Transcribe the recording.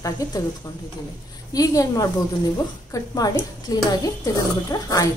ಆಗಿ ತೆಗೆದುಕೊಂಡಿದ್ದೀನಿ. ಈಗ ಏನು ಮಾಡ್ಬೋದು, ನೀವು ಕಟ್ ಮಾಡಿ ಕ್ಲೀನಾಗಿ ತೆಗೆದುಬಿಟ್ರೆ ಆಯಿತು.